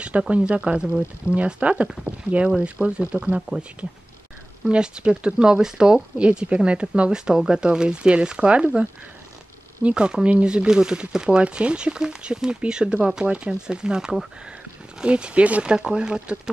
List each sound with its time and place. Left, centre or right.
0.4 s speech: right
3.3 s speech: centre
4.6 s speech: centre
9.8 s speech: centre